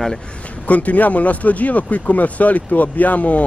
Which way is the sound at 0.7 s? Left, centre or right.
Left.